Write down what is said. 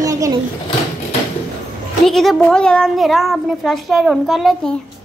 है कि नहीं। ठीक, इधर बहुत ज़्यादा अंधेरा, अपने flash light on कर लेते हैं।